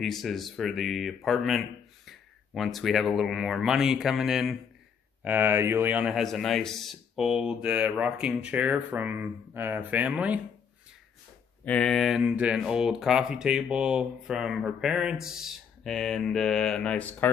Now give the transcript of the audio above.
Pieces for the apartment once we have a little more money coming in. Yulianna has a nice old rocking chair from family, and an old coffee table from her parents, and a nice